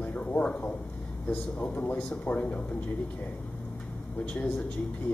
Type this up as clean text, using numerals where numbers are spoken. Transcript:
Later Oracle is openly supporting OpenJDK, which is a GPL.